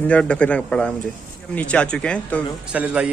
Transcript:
ढकना पड़ा है मुझे। हम नीचे आ चुके हैं, तो शैलेश भाई।